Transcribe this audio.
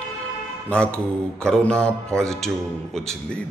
నాకు corona positive వచ్చింది.